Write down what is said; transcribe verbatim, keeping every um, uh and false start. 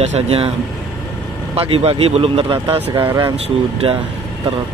Biasanya pagi-pagi belum tertata, sekarang sudah tertata.